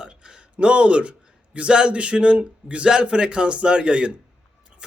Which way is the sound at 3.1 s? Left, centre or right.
Right.